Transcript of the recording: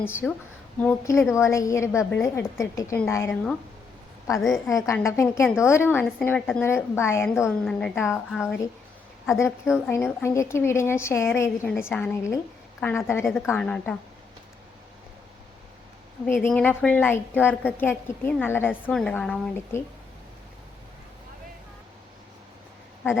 മൂക്കിൽ ഇതുപോലെ ഈ ഒരു ബബിള് എടുത്തിട്ടിട്ടുണ്ടായിരുന്നു. അപ്പം അത് കണ്ടപ്പോൾ എനിക്ക് എന്തോ ഒരു മനസ്സിന് പെട്ടെന്നൊരു ഭയം തോന്നുന്നുണ്ട് കേട്ടോ. ആ ഒരു അതിന്റെയൊക്കെ വീഡിയോ ഞാൻ ഷെയർ ചെയ്തിട്ടുണ്ട് ചാനലിൽ, കാണാത്തവരത് കാണാം കേട്ടോ. അപ്പോൾ ഇതിങ്ങനെ ഫുൾ ലൈറ്റ് വർക്കൊക്കെ ആക്കിയിട്ട് നല്ല രസമുണ്ട് കാണാൻ വേണ്ടിയിട്ട്. അത്.